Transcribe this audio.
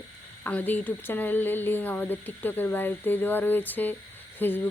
আমাদের ইউটিউব চ্যানেলের লিঙ্ক আমাদের টিকটকের বায়োতে দেওয়া রয়েছে, ফেসবুক।